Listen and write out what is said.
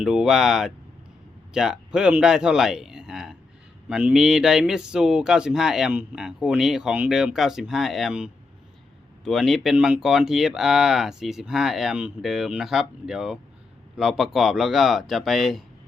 ดูว่า จะเพิ่มได้เท่าไหร่ มันมีไดมิตซู 95 แอมป์คู่นี้ของเดิม 95 แอมป์ ตัวนี้เป็นมังกร TFR 45 แอมป์เดิมนะครับ เดี๋ยว เราประกอบแล้วก็จะไป